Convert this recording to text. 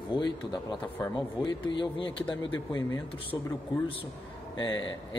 Voitto, da plataforma Voitto, e eu vim aqui dar meu depoimento sobre o curso.